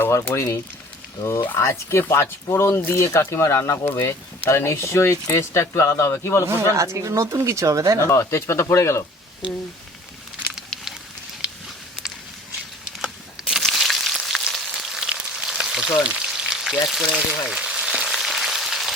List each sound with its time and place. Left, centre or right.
0.0 s speech: left
6.4 s speech: right
8.0 s speech: left
10.7 s fire: centre
13.5 s a sound: centre
15.3 s frying: centre